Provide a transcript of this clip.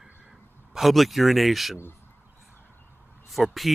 Public urination for